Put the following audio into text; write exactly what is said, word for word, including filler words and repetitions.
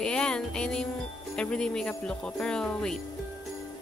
Ayan, ayan na yung everyday makeup look ko. Pero wait.